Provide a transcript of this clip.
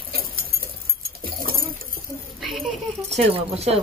Sư mà báu sư.